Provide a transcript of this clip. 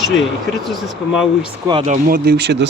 I Chrystus jest pomału ich składał, modlił się do